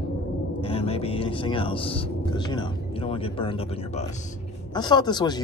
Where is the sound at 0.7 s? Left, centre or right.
Left.